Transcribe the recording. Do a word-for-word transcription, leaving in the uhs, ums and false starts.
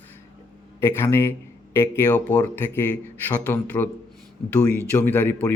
এখানে একে অপর থেকে স্বতন্ত্র দুই জমিদারি পরিবার।